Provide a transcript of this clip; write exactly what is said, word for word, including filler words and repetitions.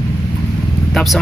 Tetap semangat.